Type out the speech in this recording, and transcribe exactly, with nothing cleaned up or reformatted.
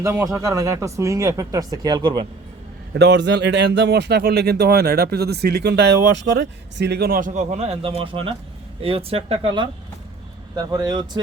Enzyme ওয়াশের কারণে এখানে একটা সুইং এফেক্ট আসছে, খেয়াল করবেন। এটা অরিজিনাল, এটা এনজাইম ওয়াশ না করলে কিন্তু হয় না। এটা আপনি যদি silicon die wash করে, সিলিকন ওয়াশে কখনো এনজাইম ওয়াশ হয় না। এই হচ্ছে একটা কালার, তারপরে এই হচ্ছে।